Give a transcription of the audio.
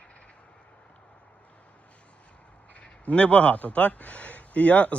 Небагато, так? І я